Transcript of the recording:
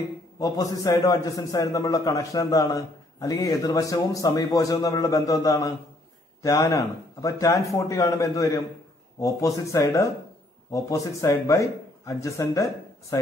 Opposite സൈഡും adjacent സൈഡും തമ്മിലുള്ള കണക്ഷൻ എന്താണ്? അല്ലെങ്കിൽ എതിർവശവും സമീപവശവും തമ്മിലുള്ള ബന്ധം എന്താണ്? ടാൻ ആണ്. അപ്പൊ ടാൻ 40 കാണുമ്പോൾ എന്ത് വരും? Opposite side by adjacent side.